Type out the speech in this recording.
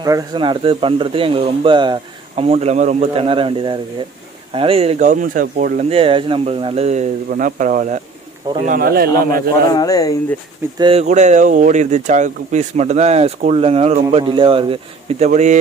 Production அடுத்தது பண்ணுறதுக்கு எங்களுக்கு ரொம்ப அமௌண்ட் இல்லாமல் ரொம்ப திணற வேண்டியதாக இருக்குது. அதனால் இதில் கவர்மெண்ட் சப்போர்ட்லேருந்து ஏதாச்சும் நம்மளுக்கு நல்லது இது பண்ணால் பரவாயில்ல. கொரோனானால எல்லாம் கொரோனால இந்த மித்தது கூட ஏதாவது ஓடிடுது. சாக்கு பீஸ் மட்டும்தான் ஸ்கூல்லங்கனால ரொம்ப டிலேவாக இருக்குது. மித்தபடி.